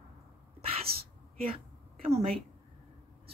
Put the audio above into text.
Baz, here, come on, mate.